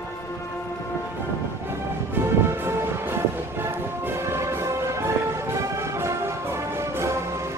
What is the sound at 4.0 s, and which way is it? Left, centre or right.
Music, right.